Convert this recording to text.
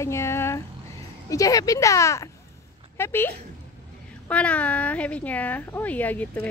Ica happy ndak? Happy? Mana happy-nya? Oh iya gitu.